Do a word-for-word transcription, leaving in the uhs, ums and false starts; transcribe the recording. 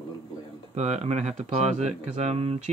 But I'm gonna have to pause it because I'm cheating.